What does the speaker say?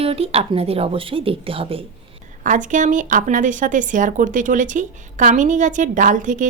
ভিডিওটি আপনাদের অবশ্যই দেখতে হবে। আজকে আমি আপনাদের সাথে শেয়ার করতে চলেছি কামিনী গাছের ডাল থেকে।